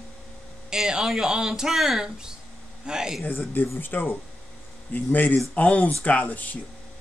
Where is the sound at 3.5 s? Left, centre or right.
Left.